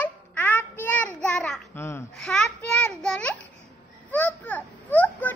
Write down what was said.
ஹாப்பியா இருந்தாரா. ஹாப்பியா இருந்தாலே பூ.